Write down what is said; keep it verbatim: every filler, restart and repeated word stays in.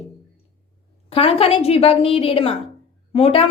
ખાણ ખનીજ વિભાગની રેડમાં મોટા.